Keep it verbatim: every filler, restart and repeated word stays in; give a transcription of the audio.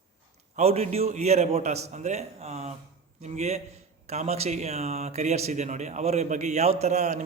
How did you hear about us? ಅಂದರೆ ನಿಮಗೆ Kamakshi careers ಇದೆ ನೋಡಿ, ಅವರ ಬಗ್ಗೆ ಯಾವ ಥರ.